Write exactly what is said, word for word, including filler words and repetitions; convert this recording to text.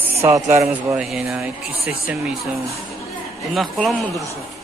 Soatlarimiz bor ekan, ikki yuz sakson ming so'm. Bu naqd bo'ladimi turishi?